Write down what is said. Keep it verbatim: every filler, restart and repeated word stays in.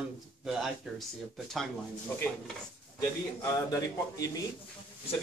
The accuracy of the timeline and the Oke. findings. Jadi uh, dari pot ini bisa.